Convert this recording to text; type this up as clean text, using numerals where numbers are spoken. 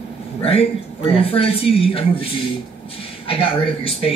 Right? Or you're in front of the TV. I moved the TV. I got rid of your space.